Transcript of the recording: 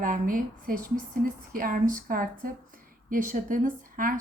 Vermeyi seçmişsiniz ki Ermiş kartı yaşadığınız her